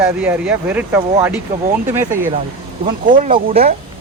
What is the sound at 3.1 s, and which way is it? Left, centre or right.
Speech, right.